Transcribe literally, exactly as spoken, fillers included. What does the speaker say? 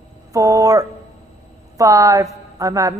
Four, five, I'm at.